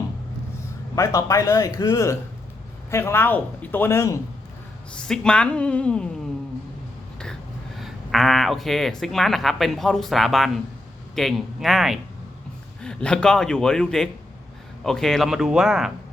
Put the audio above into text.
ใบต่อไปเลยคือ เพลงของเราอีกตัวหนึ่ง ซิกมัน โอเคซิกมันนะครับเป็นพ่อลูกสถาบันเก่งง่าย แล้วก็อยู่ในลูก deck โอเค เรามาดูว่า